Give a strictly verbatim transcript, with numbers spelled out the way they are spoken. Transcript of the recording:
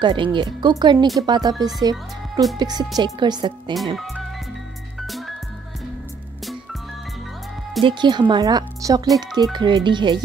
करेंगे। कुक करने के बाद आप इसे टूथपिक से चेक कर सकते हैं। देखिए हमारा chocolate cake ready है।